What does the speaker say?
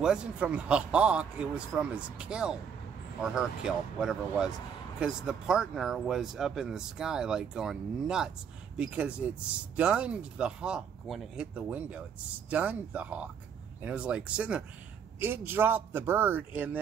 Wasn't from the hawk, it was from his kill, or her kill, whatever it was. Because the partner was up in the sky, like going nuts, because it stunned the hawk when it hit the window. It stunned the hawk. And it was like sitting there. It dropped the bird, and then